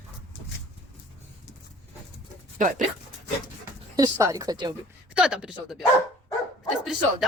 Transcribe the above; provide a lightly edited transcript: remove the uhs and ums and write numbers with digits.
Давай, прих. Шарик хотів би. Хто там прийшов до Білого? Хтось прийшов, да?